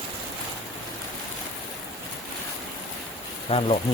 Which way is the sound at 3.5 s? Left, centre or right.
Left.